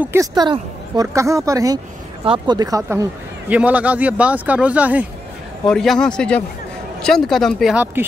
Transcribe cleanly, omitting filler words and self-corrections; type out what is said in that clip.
किस तरह और कहाँ पर हैं आपको दिखाता हूँ। ये मौला गाज़ी अब्बास का रोज़ा है और यहाँ से जब चंद कदम पे आपकी।